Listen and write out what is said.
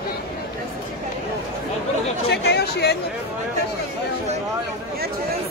Čekaj još jednu. Ja ću.